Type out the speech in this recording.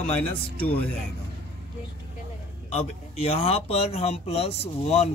-2 हो जाएगा। अब यहाँ पर हम +1।